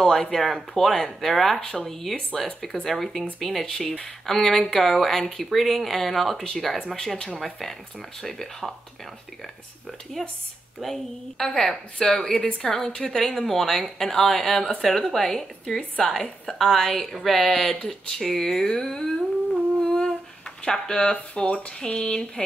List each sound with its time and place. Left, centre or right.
0.0 s speech: centre
1.6 s a woman's voice: centre
1.9 s speech: centre
3.6 s a woman's voice: centre
10.2 s a woman's voice: centre
20.6 s speech: centre